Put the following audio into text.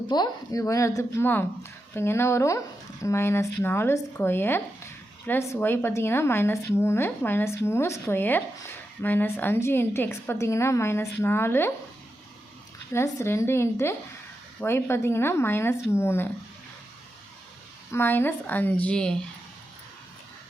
இப்போ இது ஒய் எடுத்துப்போமா? இப்போ இங்கே என்ன வரும்? Minus 4 square plus Y பார்த்தீங்கன்னா minus 3, minus 3 square minus 5 into X பார்த்தீங்கன்னா minus 4 plus 2 into Y பார்த்தீங்கன்னா மைனஸ் 3 மைனஸ் 5.